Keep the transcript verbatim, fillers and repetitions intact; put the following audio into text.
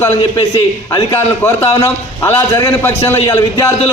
చెప్పేసి అధికారులను కోరుతా ఉన్నాం. అలా జరగని పక్షంలో ఇవాళ విద్యార్థులు.